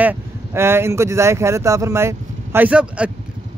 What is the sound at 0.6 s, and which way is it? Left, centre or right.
Speech, centre.